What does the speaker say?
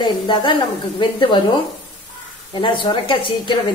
இருந்தால் தான் நமக்கு வெந்து வரும். ஏன்னா சுரக்காய் சீக்கிரம்.